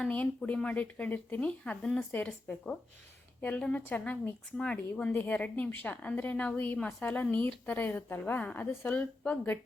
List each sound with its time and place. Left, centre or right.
0.0 s a woman's voice: centre